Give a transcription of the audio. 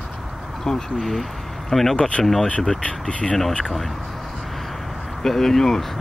Can't see you. I mean, I've got some nicer, but this is a nice coin. Better than yours?